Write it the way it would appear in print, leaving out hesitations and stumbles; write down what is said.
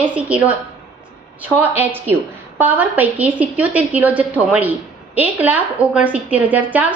80 kilo 6 HQ power પૈકી 77 kilo જથ્થો મળી 1,69,400.